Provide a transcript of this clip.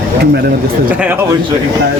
একটু ম্যাডামের কাছ থেকে। হ্যাঁ, অবশ্যই।